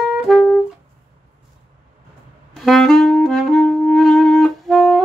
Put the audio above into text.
(no speech)